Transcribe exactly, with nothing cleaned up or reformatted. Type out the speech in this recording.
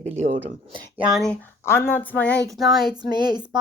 Biliyorum. Yani anlatmaya, ikna etmeye, ispat.